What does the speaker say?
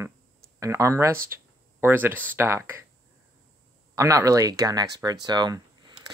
An armrest? Or is it a stock? I'm not really a gun expert, so.